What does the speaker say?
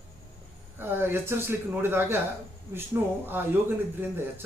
ಎಚ್ಚರಿಸ್ಲಿಕ್ಕೆ ನೋಡಿದಾಗ ವಿಷ್ಣು ಆ ಯೋಗ ನಿದ್ರೆಯಿಂದ ಎಚ್ಚರ.